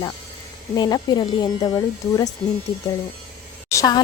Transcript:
ನೆನಪಿರಲಿ ಎಂದವಳು ದೂರ ನಿಂತಿದ್ದಳು.